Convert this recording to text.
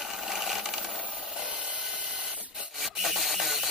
(no speech)